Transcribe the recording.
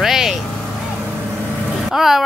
Great. All right.